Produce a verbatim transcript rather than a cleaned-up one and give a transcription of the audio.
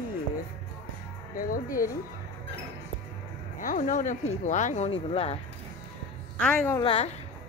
Is. There go Diddy. I don't know them people. I ain't gonna even lie. I ain't gonna lie.